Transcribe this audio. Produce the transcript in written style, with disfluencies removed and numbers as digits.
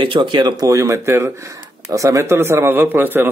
Hecho, aquí ya no puedo yo meter, o sea, meto el desarmador, pero esto ya no.